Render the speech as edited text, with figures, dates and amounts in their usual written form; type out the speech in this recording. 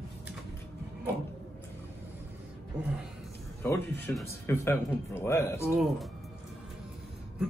Told you you shouldn't have saved that one for last. Oh.